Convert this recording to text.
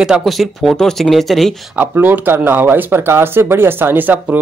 तो आपको सिर्फ फोटो और सिग्नेचर ही अपलोड करना होगा। इस प्रकार से बड़ी आसानी से आप